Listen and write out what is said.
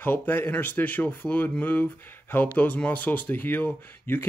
Help that interstitial fluid move, help those muscles to heal. You can.